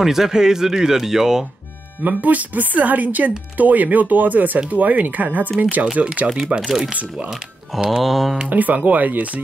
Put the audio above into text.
你再配一只绿的里欧。不是，它零件多也没有多到这个程度啊，因为你看它这边脚只有一脚底板只有一组啊。哦。那你反过来也是。